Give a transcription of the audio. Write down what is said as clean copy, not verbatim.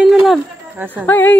My love. Ay, ay.